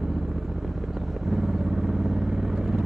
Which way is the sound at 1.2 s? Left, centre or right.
Centre.